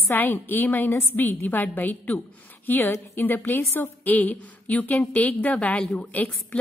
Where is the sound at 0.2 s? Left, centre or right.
Left.